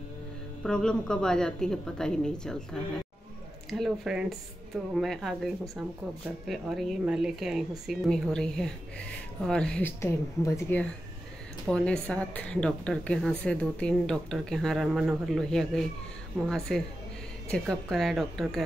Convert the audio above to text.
Problem कब आ जाती है पता ही नहीं चलता है। हेलो फ्रेंड्स, तो मैं आ गई हूँ शाम को अब घर पे और ये मैं लेके आई हूँ सिमी हो रही है और इस टाइम बज गया 6:45। डॉक्टर के यहाँ से 2-3 डॉक्टर के यहाँ राम मनोहर लोहिया गई, वहाँ से चेकअप कराया। डॉक्टर कह